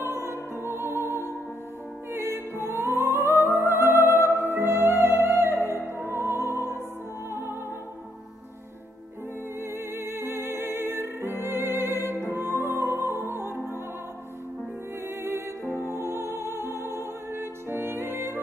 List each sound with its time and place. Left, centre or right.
0.0 s music: right
1.0 s music: left
2.1 s music: right
9.6 s music: right
16.1 s music: right